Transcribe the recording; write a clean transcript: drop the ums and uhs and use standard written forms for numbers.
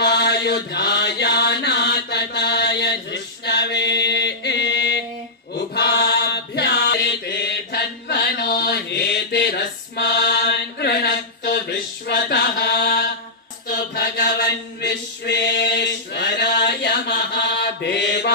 आयुधायानातताय धृष्णवे उभाभ्यारिते धन्वनो हेतिरस्मान् वृणक्तु विश्वतः। अस्तु भगवन् विश्वेश्वराय महादेव।